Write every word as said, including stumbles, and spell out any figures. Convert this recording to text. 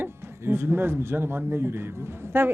E, üzülmez mi canım, anne yüreği bu. Tabii.